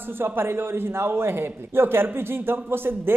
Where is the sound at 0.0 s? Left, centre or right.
Right.